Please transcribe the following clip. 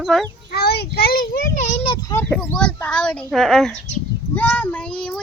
પણ. હા, ઓલી કલી છે ને, એને જ સરખું બોલતા આવડે. હા. જો આમાં ઈ.